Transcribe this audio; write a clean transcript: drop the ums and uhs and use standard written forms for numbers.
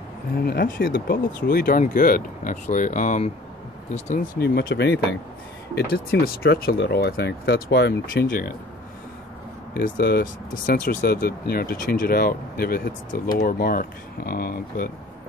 And actually, the butt looks really darn good, actually. This doesn't seem to be much of anything. It did seem to stretch a little, I think. That's why I'm changing it. Is the sensor said that, you know, to change it out if it hits the lower mark, but